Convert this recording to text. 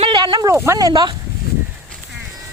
มันแล่นนำลูกมันเห็นบ่